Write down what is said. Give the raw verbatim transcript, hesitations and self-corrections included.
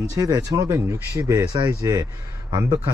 최대 천오백육십의 사이즈의 완벽한.